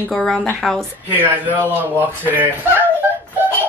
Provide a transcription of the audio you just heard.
Go around the house. Hey guys, we had a long walk today.